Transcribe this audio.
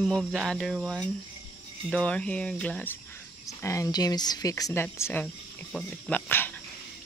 Move the other one door here, glass, and James fixed that, so I put it back.